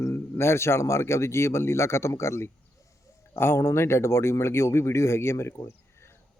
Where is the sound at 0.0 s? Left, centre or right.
Left.